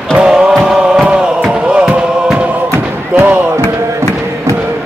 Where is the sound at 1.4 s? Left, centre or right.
Centre.